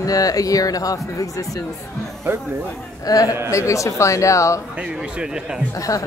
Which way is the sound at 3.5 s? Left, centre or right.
Left.